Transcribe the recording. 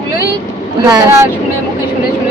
হ্যাঁ। শুনে মুখে শুনে শুনে।